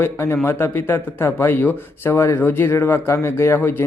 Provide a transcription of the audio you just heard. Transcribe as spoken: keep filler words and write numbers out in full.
અને માતા પિતા તથા ભાઈઓ સવારે રોજી રડવા કામે ગયા હોય.